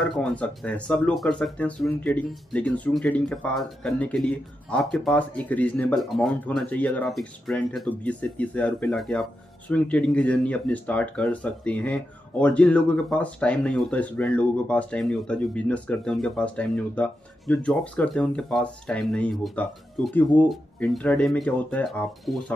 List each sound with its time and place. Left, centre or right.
0.0 s speech: centre